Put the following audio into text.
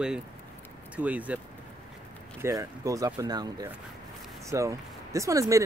Two-way zip there, goes up and down there. So this one is made